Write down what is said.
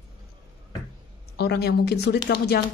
Orang yang mungkin sulit kamu jangkau.